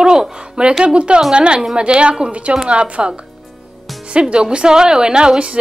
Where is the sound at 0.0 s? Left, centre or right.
Centre.